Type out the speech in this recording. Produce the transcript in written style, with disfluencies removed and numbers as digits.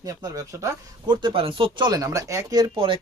আপনার ব্যবসাটা করতে পারেন। সো চলেন আমরা একের পর এক।